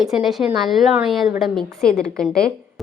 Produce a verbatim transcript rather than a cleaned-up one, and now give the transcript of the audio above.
ഒഴിച്ചതിന് ശേഷം നല്ലോണം ഞാൻ ഇവിടെ മിക്സ് ചെയ്തെടുക്കുന്നുണ്ട്.